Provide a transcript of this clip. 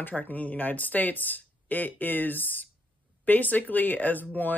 Contracting in the United States. It is basically as one.